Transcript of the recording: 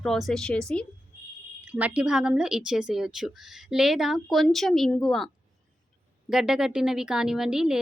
Process చేసి మట్టి భాగంలో ఇచ్చేసేయచ్చు. లేదా కొంచెం ఇంగువ గడ్డకట్టినవి కానివ్వండి.